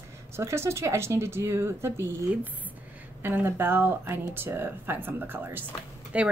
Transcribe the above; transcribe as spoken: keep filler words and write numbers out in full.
So the Christmas tree, I just need to do the beads, and then the bell, I need to find some of the colors. They were